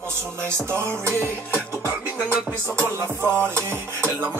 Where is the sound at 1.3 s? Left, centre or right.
Right.